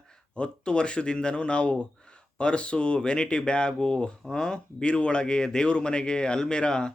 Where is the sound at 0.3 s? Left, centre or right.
Left.